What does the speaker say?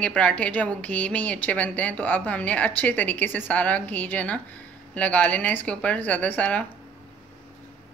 पराठे जो वो घी में ही अच्छे बनते हैं। तो अब हमने अच्छे तरीके से सारा घी जो है ना लगा लेना है इसके ऊपर ज़्यादा सारा।